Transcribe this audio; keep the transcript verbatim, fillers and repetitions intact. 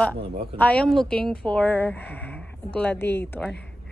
I am looking for Gladiator.